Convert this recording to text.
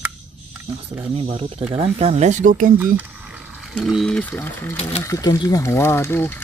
Nah, setelah ini baru kita jalankan. Let's go Kenji. Wih, langsung jalan si Kenjinya. Waduh.